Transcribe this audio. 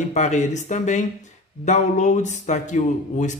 Paredes também. Downloads, está aqui o